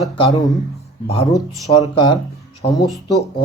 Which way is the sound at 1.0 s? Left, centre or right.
Left.